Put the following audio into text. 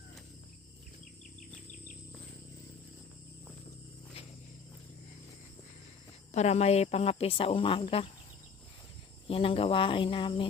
Para may pangape sa umaga. Yan ang gawain namin.